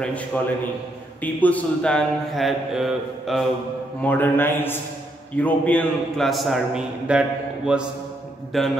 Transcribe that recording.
French colony. Tipu Sultan had a modernized European class army that was done.